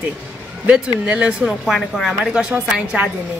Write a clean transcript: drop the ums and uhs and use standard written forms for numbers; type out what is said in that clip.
Betu nele nso n'Ukwuani kọrọ amarịgọcha ọsọ anyị cha dị.